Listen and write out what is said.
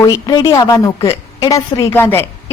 പോയി റെഡിയാവാൻ നോക്ക്. എടാ ശ്രീകാന്ത്,